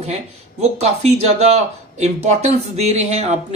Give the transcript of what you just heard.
हैं वो काफी ज्यादा इंपॉर्टेंस दे रहे हैं अपने।